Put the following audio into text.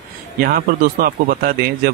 यहाँ पर दोस्तों आपको बता दें, जब